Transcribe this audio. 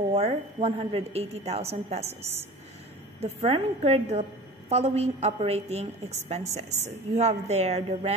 Or 180,000 pesos. The firm incurred the following operating expenses. You have there the rent.